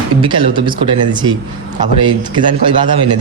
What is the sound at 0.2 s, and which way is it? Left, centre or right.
Speech, centre.